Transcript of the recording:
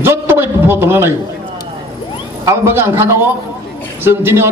Jotto bai pho tongna naio. Abo bagwi ang kha kao, chwng tini.